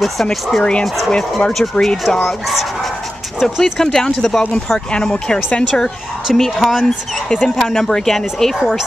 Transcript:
With some experience with larger breed dogs. So please come down to the Baldwin Park Animal Care Center to meet Hans. His impound number again is A4.